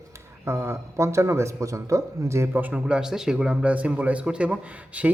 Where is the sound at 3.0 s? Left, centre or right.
Centre.